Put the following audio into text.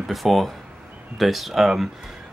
Before this.